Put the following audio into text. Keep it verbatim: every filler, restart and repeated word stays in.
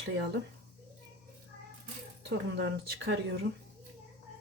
Başlayalım. Tohumlarını çıkarıyorum.